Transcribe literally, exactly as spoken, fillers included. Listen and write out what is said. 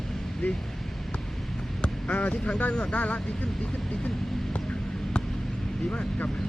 ดี อ่าทิศทางได้ได้ละดีขึ้นดีขึ้นดีขึ้น ดีมากกลับมา